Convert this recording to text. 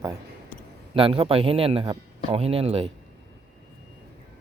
ไป ดันเข้าไปให้แน่นนะครับ เอาให้แน่นเลย